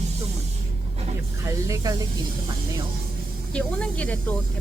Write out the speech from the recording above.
좀 이렇게 갈래갈래 길이 좀 많네요. 이게 오는 길에 또 이렇게.